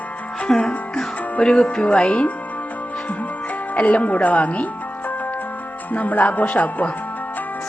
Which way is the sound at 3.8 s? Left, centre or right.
Left.